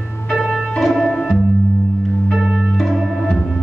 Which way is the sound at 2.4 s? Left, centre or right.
Centre.